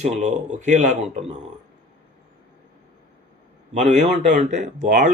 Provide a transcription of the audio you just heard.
విషయంలో ఒకేలాగా ఉంటున్నామా? మనం ఏమంటామంటే వాళ్ళు.